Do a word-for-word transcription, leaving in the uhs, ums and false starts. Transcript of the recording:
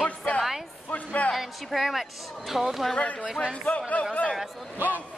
Semis, and she pretty much told one of the Doi twins, one of the girls that I wrestled,